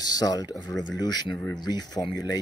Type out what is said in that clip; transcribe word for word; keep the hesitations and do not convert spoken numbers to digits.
Result of revolutionary reformulation.